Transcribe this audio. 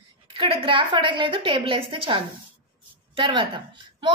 ఇక్కడ గ్రాఫ్ అడగలేదు, టేబుల్ వేస్తే చాలు. తర్వాత.